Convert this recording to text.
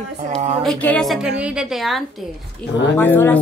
Es que ella se quería ir desde antes. Y como pasó la